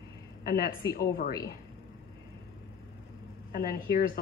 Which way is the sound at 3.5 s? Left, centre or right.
Left.